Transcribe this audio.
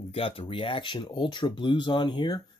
We've got the Reaction Ultra Blues on here.